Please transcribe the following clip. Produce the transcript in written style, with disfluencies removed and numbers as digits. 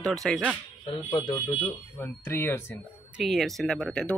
ದೊಡ್ಡ ಸೈಜಾ? ಸ್ವಲ್ಪ ದೊಡ್ಡದು, ಒಂದು 3 ಇಯರ್ಸಿಂದ. 3 ಇಯರ್ಸಿಂದ ಬರುತ್ತೆ.